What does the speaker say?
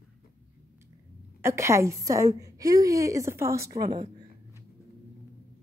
Okay, so who here is a fast runner?